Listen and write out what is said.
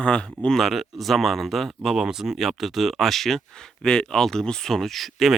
Bunları zamanında babamızın yaptırdığı aşı ve aldığımız sonuç. Demek.